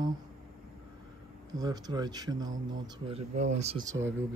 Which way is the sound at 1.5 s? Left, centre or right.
Centre.